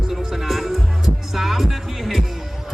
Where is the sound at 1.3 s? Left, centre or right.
Centre.